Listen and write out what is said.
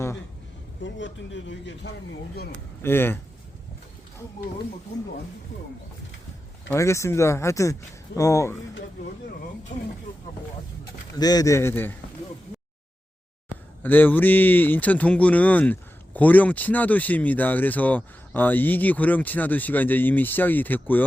겨울 같은 데도 이게 사람이 오잖아. 예. 뭐 얼마 돈도 안 줄 거야. 뭐. 알겠습니다. 하여튼 어제는 엄청 힘들었다고 아침에. 네. 네, 우리 인천 동구는 고령 친화도시입니다. 그래서 2기 고령 친화도시가 이제 이미 시작이 됐고요.